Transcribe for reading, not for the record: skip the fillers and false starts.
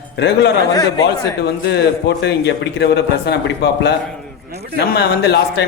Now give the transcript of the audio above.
ரெகுலராக வந்து பால் செட்டு வந்து போட்டு இங்கே பிடிக்கிறவர் பிரசனை பிடிப்பாப்புல. நம்ம வந்து லாஸ்ட் டைம்.